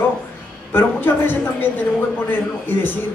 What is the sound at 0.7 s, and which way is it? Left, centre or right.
A man's voice, left.